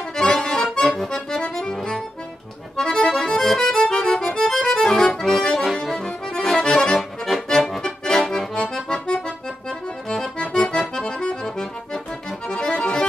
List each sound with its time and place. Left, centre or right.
0.1 s accordion: centre